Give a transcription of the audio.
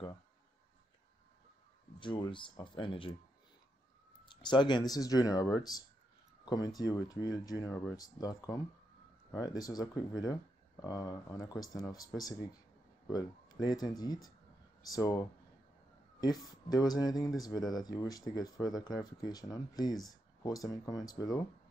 Joules of energy. So again, this is Junior Roberts coming to you with realjuniorroberts.com. Alright, this was a quick video on a question of specific, well, latent heat. So if there was anything in this video that you wish to get further clarification on, please post them in comments below.